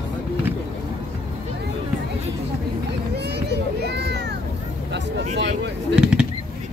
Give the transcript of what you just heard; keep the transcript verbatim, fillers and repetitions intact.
That's what fireworks do.